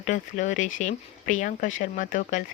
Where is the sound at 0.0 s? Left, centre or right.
Left.